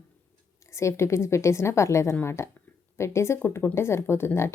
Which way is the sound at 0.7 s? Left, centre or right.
Left.